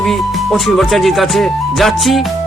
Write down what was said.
অশ্বিনী ভট্টাচার্যের কাছে যাচ্ছি।